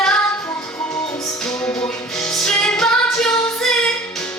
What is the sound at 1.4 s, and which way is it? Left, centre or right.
Music, centre.